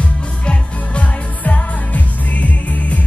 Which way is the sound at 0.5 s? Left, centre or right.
Left.